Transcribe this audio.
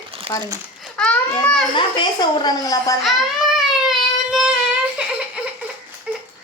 பாருங்க, எதனா பேச விட்றானுங்களா பாருங்க.